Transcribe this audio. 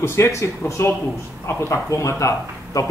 26 εκπροσώπους από τα κόμματα τα οποία